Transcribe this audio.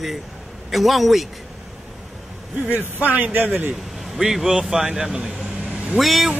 In 1 week. We will find Emily. We will find Emily. We